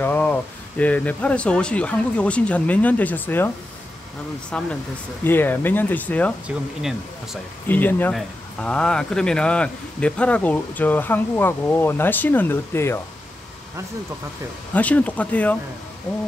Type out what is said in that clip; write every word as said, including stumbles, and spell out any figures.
예, 네팔에서 오시, 한국에 오신 지 한 몇 년 되셨어요? 나는 삼 년 됐어요. 예, 몇 년 되셨어요? 지금 이 년 됐어요. 일 년요? 네. 아, 그러면은 네팔하고 저 한국하고 날씨는 어때요? 날씨는 똑같아요. 날씨는 똑같아요? 네. 어.